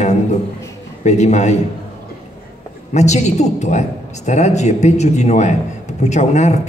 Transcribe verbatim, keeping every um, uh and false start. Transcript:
Vedi mai? Ma c'è di tutto, eh? Sta Raggi è peggio di Noè, proprio c'ha un'arca.